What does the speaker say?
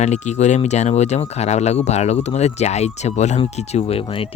নাহলে কী করে আমি জানবো যে আমার খারাপ লাগুক ভালো লাগুক, তোমাদের যা ইচ্ছা বলো, আমি কিছু বলবো না।